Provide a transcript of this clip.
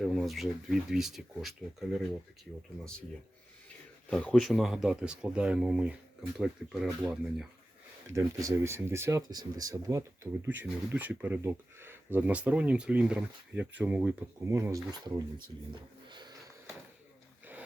У нас вже 2200 коштує. Кольори отакі от у нас є. Так, хочу нагадати, складаємо ми комплекти переобладнання під МТЗ 80, 82, тобто ведучий, не ведучий передок з одностороннім циліндром, як в цьому випадку, можна з двостороннім циліндром.